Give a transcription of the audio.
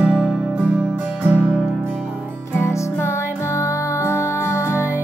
I cast my mind.